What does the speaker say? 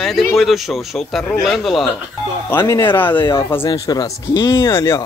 É depois do show, o show tá rolando lá, ó. Ó a minerada aí, ó, fazendo churrasquinho ali, ó.